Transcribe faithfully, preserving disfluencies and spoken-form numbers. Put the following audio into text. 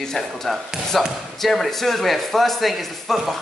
Technical term. So, generally, as soon as we're here, first thing is the foot behind.